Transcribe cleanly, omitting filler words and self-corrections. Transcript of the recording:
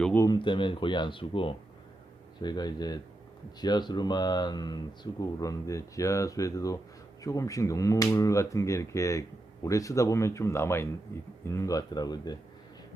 요금 때문에 거의 안 쓰고 저희가 이제 지하수로만 쓰고 그러는데 지하수에도 조금씩 녹물 같은 게 이렇게 오래 쓰다 보면 좀 남아 있는 것 같더라고요. 근데